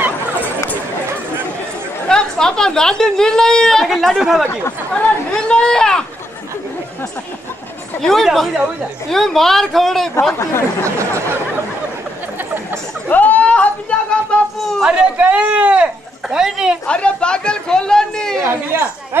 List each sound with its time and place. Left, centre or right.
2.0 s a woman's voice: centre
5.3 s a sound: centre
8.0 s speech: centre
10.8 s speech: right
13.1 s a sound: left
14.8 s speech: centre
16.8 s speech: centre
18.4 s speech: right